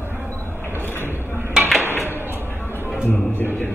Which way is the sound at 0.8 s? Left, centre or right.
Left.